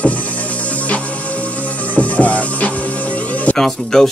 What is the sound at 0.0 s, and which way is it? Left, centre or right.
Music, left.